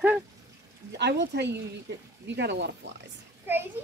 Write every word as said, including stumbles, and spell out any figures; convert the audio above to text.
I will tell you, you, you got a lot of flies. Crazy.